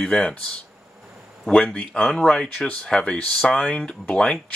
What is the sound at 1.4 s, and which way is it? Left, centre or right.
A man's voice, centre.